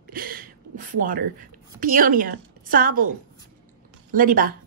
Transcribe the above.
Water. Peonia. Sobble. Ledyba.